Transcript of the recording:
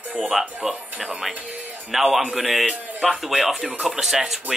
for that, but never mind. Now I'm going to back the weight off, do a couple of sets.